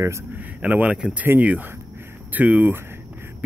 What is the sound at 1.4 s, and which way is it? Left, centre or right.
Speech, right.